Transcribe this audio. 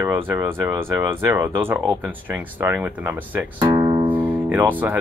0, 0, 0, 0, 0. Those are open strings starting with the number 6. It also has